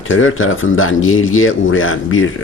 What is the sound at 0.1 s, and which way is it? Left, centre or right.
Speech, left.